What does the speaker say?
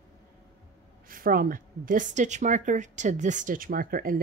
From this stitch marker to this stitch marker, and